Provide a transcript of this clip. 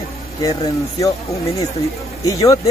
Que renunció un ministro. Y yo